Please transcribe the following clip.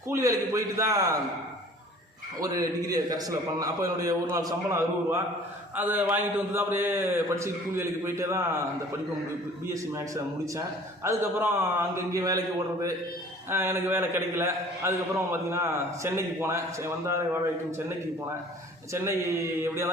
கூலி வேலைக்கு போயிட்டு தான் ஒரு டிகிரியை கரஸில் பண்ணேன். அப்போ என்னுடைய ஒரு நாள் சம்பளம் 60 ரூபா. அதை வாங்கிட்டு வந்து தான் அப்படியே படிச்சுட்டு கூலி வேலைக்கு போயிட்டே தான் அந்த படிப்பை பிஎஸ்சி மேக்ஸை முடித்தேன். அதுக்கப்புறம் அங்கே இங்கேயும் வேலைக்கு ஓடுறது, எனக்கு வேலை கிடைக்கல. அதுக்கப்புறம் பார்த்திங்கன்னா சென்னைக்கு போனேன். வந்தாரை வாழ வைக்கும் சென்னைக்கு போனேன். சென்னை எப்படியா.